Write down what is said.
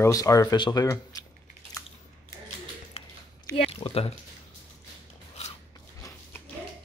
Gross artificial flavor. Yeah. What the heck?